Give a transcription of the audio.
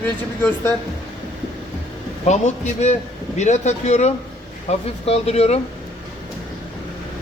Süreci bir göster. Pamuk gibi bire takıyorum. Hafif kaldırıyorum.